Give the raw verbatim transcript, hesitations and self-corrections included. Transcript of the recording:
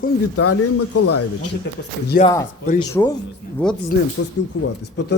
Віталієм Миколайовичем. Можете Я поспілкуватись по прийшов телефону з ним. От з ним поспілкуватись. По